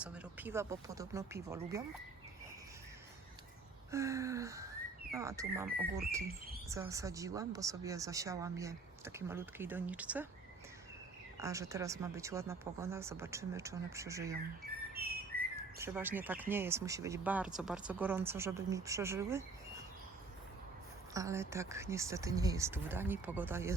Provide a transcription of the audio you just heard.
Sobie do piwa, bo podobno piwo lubią. No a tu mam ogórki, zasadziłam, bo sobie zasiałam je w takiej malutkiej doniczce. A że teraz ma być ładna pogoda, zobaczymy, czy one przeżyją. Przeważnie tak nie jest, musi być bardzo, bardzo gorąco, żeby mi przeżyły. Ale tak niestety nie jest tu w Danii. Pogoda jest.